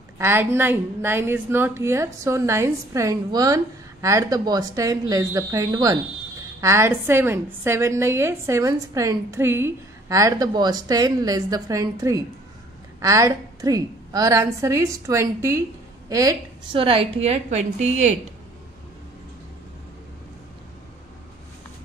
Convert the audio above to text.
Add 9. 9 is not here, so 9's friend 1, add the box 10, less the friend 1. Add 7. 7 nahi hai, 7's friend 3, add the box 10, less the friend 3. Add 3. Our answer is 28. So write here 28.